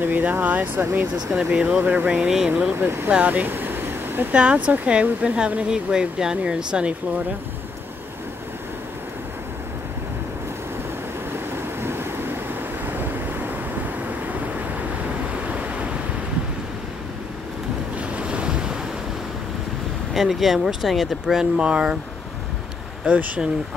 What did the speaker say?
To be the high, so that means it's going to be a little bit of rainy and a little bit cloudy. But that's okay. We've been having a heat wave down here in sunny Florida. And again, we're staying at the Bryn Mawr Ocean